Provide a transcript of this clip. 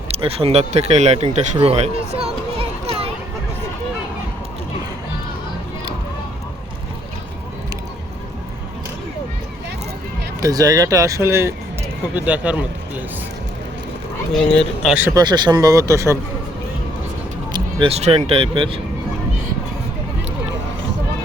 সন্ধ্যার থেকে লাইটিংটা শুরু হয়। এই জায়গাটা আসলে খুবই দেখার মতো প্লেস এবং এর আশেপাশে সম্ভবত সব রেস্টুরেন্ট টাইপের।